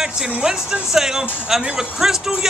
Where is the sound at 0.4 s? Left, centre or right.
Centre.